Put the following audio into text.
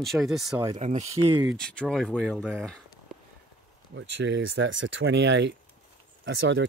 Show you this side and the huge drive wheel there, which is, that's a 28, that's either a